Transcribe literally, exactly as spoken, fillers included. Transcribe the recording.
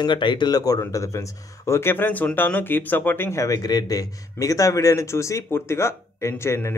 టైటిల్లో కూడా ఉంటుంది friends. Okay friends, ఉంటాను. Keep supporting, have a great day. మిగతా వీడియోని చూసి పూర్తిగా ఎండ్ చేయండి.